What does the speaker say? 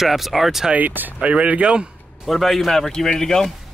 Straps are tight. Are you ready to go? What about you, Maverick? You ready to go?